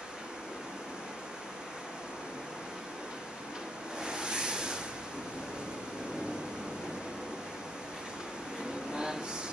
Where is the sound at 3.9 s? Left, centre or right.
Right.